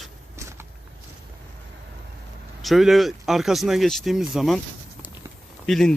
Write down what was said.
Şöyle arkasına geçtiğimiz zaman.